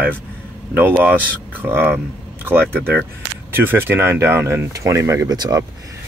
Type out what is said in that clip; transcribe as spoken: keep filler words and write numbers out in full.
No loss um, collected there. two fifty-nine down and twenty megabits up.